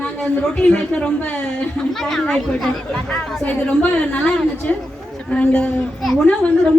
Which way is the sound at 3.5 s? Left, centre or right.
Left.